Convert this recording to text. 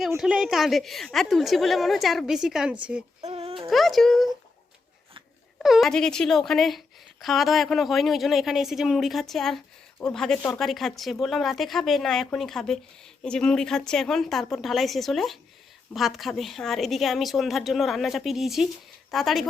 উঠলেই কাঁদে, আর তুলছি বলে মনে হচ্ছে আর বেশি কাঁদছে। কাজু কাজে গেছিলো, ওখানে খাওয়া দাওয়া এখনো হয়নি, ওই জন্য এখানে এসে যে মুড়ি খাচ্ছে আর ওর ভাগের তরকারি খাচ্ছে। বললাম রাতে খাবে না, এখনই খাবে। এই যে মুড়ি খাচ্ছে এখন, তারপর ঢালাই শেষ হলে ভাত খাবে। আর এদিকে আমি সন্ধ্যার জন্য রান্না চাপিয়ে দিয়েছি, তাড়াতাড়ি।